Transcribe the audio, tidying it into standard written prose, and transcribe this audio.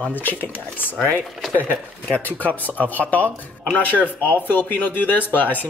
On the chicken, guys, all right? Got 2 cups of hot dog. I'm not sure if all Filipino do this, but I seem